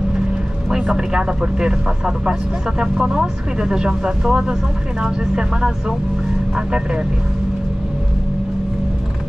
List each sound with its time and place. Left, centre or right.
0.9 s speech: right